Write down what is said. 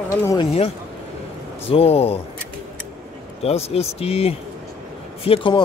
Ranholen hier. So, das ist die 4,5.